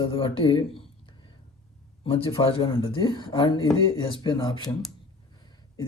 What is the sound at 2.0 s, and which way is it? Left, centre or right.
Speech, centre.